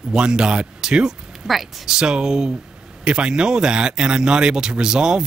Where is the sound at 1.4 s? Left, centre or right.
Centre.